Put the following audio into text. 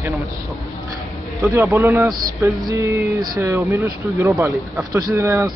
Πετυχαίνουμε τους στόχους. Το ότι ο Απόλλωνας παίζει σε ομίλους του Europa League, αυτός είναι ένας